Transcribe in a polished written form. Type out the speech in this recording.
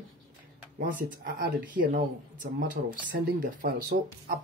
Once it's added here, now it's a matter of sending the file. So